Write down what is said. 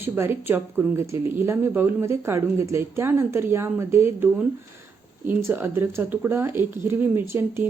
अशी बारीक चॉप करून घेतलेली. हिला मी बाउलमध्ये काढून घेतलंय. त्यानंतर यामध्ये 2 इंच अद्रकचा तुकडा, एक हिरवी मिरची आणि 3